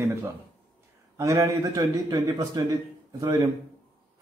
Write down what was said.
ആണ്. അങ്ങനെയാണെങ്കിൽ ഇത് 20, 20 പ്ലസ് 20 എത്ര വരും?